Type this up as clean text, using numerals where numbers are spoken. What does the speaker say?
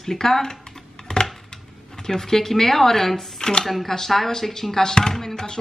Explicar? Que eu fiquei aqui meia hora antes tentando encaixar, eu achei que tinha encaixado, mas não encaixou.